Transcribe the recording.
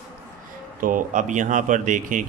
तो अब यहाँ पर देखें।